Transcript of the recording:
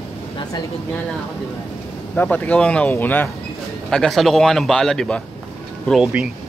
Nasa likod nga lang ako, di ba? Dapat ikaw ang nauuna. Tagasalo ko nga ng bala, di ba? Robing.